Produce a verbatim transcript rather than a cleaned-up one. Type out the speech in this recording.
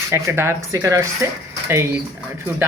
একটা dark checker আসছে, এই।